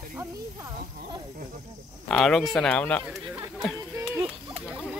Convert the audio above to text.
ເອົາລົງສະໜາມເນາະ.